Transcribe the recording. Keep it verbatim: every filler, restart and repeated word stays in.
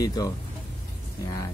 Dito. Yan.